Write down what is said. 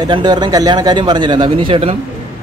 രണ്ടുപേരുടെയും കല്യാണക്കാര്യം പറഞ്ഞില്ല, അഭിനീഷ് ചേട്ടനും.